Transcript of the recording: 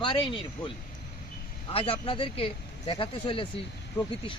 একেবারেই নির্ভুল। আজ আপনাদেরকে দেখাতে চলেছি প্রকৃতি।